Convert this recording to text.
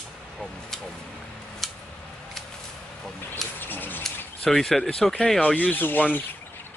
ធំធំធំព្រឹកថ្មី So he said, "It's okay, I'll use the ones.